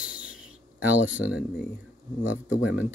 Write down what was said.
Allison and me. Loved the women.